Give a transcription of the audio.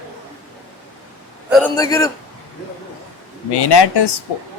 വേറെന്തെങ്കിലും? മെയിനായിട്ട്.